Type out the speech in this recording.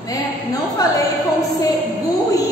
Né? Não falei conseguir.